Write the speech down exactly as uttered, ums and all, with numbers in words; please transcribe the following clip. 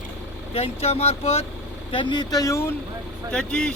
त्यांच्यामार्फत त्यांनी इथं येऊन त्याची.